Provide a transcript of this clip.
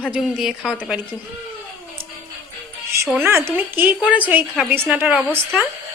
ভাজুং দিয়ে খাওয়াতে পারি কি। সোনা, তুমি কি করেছো এই বিছনাটার অবস্থা?